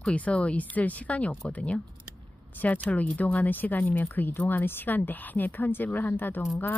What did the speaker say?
있을 시간이 없거든요. 지하철로 이동하는 시간이면 그 이동하는 시간 내내 편집을 한다던가.